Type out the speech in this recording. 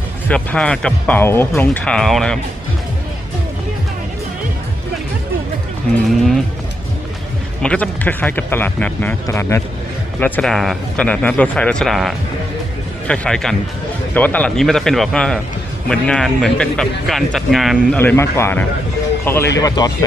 เสื้อผ้ากระเป๋ารองเท้านะครับ มันก็จะคล้ายๆกับตลาดนัดนะ ตลาดนัด รัชดา ตลาดนัดรถไฟรัชดา คล้ายๆกัน แต่ว่าตลาดนี้มันจะเป็นแบบว่าเหมือนงานเหมือนเป็นแบบการจัดงานอะไรมากกว่านะเขาก็เลยเรียกว่าจ๊อดแฟ